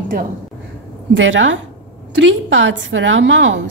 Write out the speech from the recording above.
There are three parts for our mouse.